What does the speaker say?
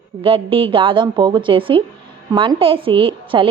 గడ్డి గాదం పోగు చేసి మంటేసి చలి.